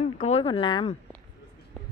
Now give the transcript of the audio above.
Cô ấy còn làm.